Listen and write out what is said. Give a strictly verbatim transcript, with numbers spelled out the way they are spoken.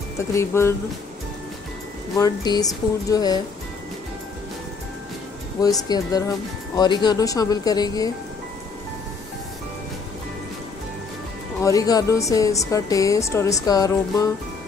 तकरीबन one teaspoon जो है वो इसके अंदर हम ओरिगानो शामिल करेंगे। ओरिगानो से इसका टेस्ट और इसका अरोमा।